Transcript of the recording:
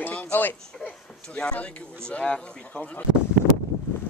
Oh wait. Yeah, you have to be comfortable.